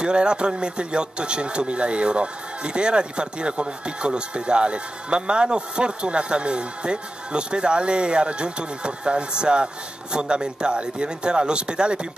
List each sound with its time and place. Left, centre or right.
0.0 s speech: right